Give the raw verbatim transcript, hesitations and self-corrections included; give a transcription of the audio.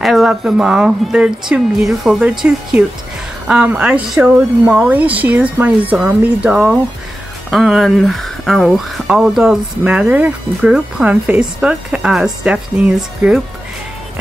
I love them all. They're too beautiful. They're too cute. Um, I showed Molly. She is my zombie doll on oh, All Dolls Matter group on Facebook, uh, Stephanie's group.